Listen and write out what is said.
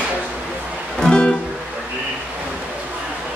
Aquí.